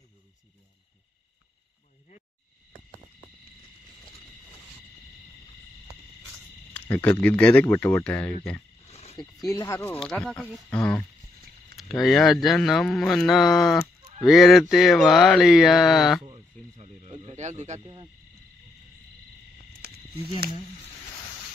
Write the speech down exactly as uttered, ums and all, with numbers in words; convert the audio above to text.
એક જ ગીત ગાઈ દે કે બટ્ટા બટ્ટા કે એક ફીલ હારો વગાડ નાખો ગીત. હા, કયા જન્મના વેર તે વાળિયા. ઘડિયાળ દિખાતી હે.